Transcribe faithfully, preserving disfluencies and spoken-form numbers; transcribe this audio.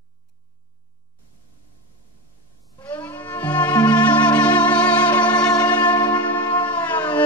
(no speech)